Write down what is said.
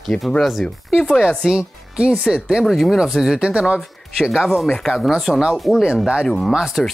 Aqui pro Brasil. E foi assim que em setembro de 1989 chegava ao mercado nacional o lendário Master.